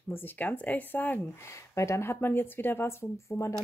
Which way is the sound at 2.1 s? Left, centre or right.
Left.